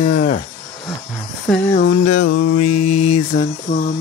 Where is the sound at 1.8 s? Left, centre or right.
Left.